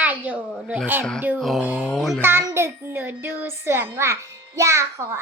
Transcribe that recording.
อยู่หนูแอบดู อ๋อเหรอ ตอนดึกหนูดูสวนว่าย่าขอ